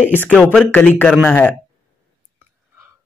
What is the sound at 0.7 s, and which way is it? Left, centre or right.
Speech, left.